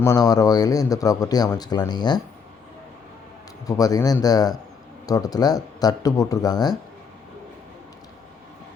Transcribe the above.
வருமானம் வர வகையில் இந்த ப்ராப்பர்ட்டி அமைச்சிக்கலாம் நீங்கள். இப்போ பார்த்தீங்கன்னா இந்த தோட்டத்தில் தட்டு போட்டிருக்காங்க.